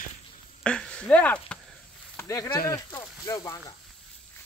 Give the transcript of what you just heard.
ले आप। देखना दोस्तों, लो बांगा।